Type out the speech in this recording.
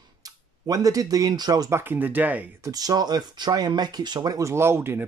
When they did the intros back in the day, they'd sort of try and make it so when it was loading,